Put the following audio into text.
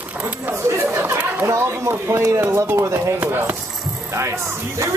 And all of them are playing at a level where they hang with us. Nice.